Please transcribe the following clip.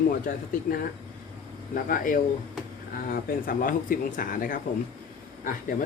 หมวดจอยสติ๊กนะฮะ แล้วก็เอว เป็น 360 องศานะครับผม อ่ะเดี๋ยวมา